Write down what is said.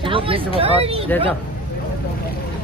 ཞིམ་པོ་གལ་ཆེ་པོ་ག་དེ་ད།